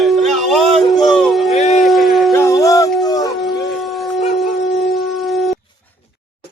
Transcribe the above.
अरे आवाज दो, अरे आवाज दो.